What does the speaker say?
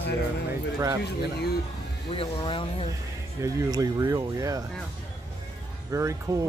I don't know, but it's usually real around here. Yeah, usually real, yeah. Yeah. Very cool.